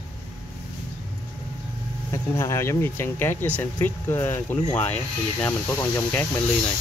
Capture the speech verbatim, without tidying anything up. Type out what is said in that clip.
Nó cũng hao hao giống như chân cát với sandfish của, của nước ngoài á. Thì Việt Nam mình có con giông cát Bentley này.